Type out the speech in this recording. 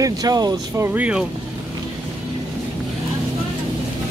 Toes, for real.